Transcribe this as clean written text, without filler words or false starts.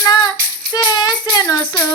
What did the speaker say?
చేసెను.